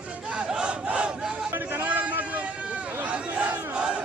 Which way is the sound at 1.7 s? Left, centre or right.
Right.